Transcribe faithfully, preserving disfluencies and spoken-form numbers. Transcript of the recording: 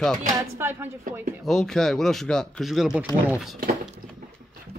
Copy. Yeah, it's five hundred forty-two. Okay, what else you got? Because you got a bunch of one-offs.